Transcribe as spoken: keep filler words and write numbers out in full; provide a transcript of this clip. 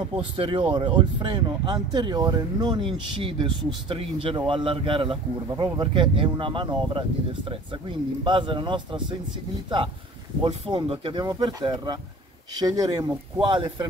Posteriore o il freno anteriore non incide su stringere o allargare la curva, proprio perché è una manovra di destrezza. Quindi in base alla nostra sensibilità o al fondo che abbiamo per terra sceglieremo quale freno.